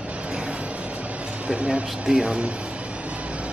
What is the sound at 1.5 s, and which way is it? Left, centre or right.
Speech, right.